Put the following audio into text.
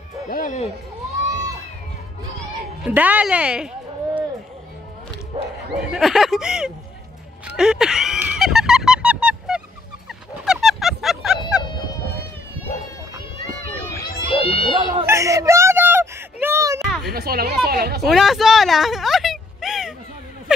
Dale. Dale. No, no, no, no. Una sola, una sola, una sola. Una sola. Ay.